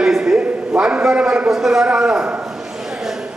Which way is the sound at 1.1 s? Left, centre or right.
Centre.